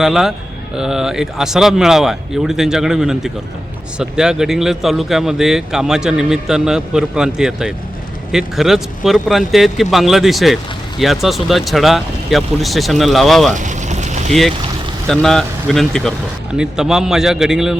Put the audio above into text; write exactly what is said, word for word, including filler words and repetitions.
ला अ, एक आसरा मिळावा एवढी त्यांच्याकडे विनंती करतो. सध्या गडहिंग्लज तालुक्यामध्ये कामाच्या निमित्तानं परप्रांतीय येत आहेत. हे खरंच परप्रांतीय आहेत की बांगलादेशी आहेत याचासुद्धा छडा या पोलीस स्टेशननं लावावा ही एक त्यांना विनंती करतो. आणि तमाम माझ्या गडहिंग्लज.